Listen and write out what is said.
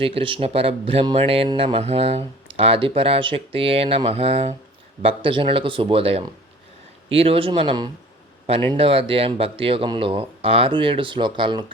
శ్రీకృష్ణ పరబ్రహ్మణే నమః. ఆదిపరాశక్తియే నమః. భక్తజనులకు శుభోదయం. ఈరోజు మనం 12వ అధ్యాయం భక్తి యోగంలో 6, 7 శ్లోకాలను.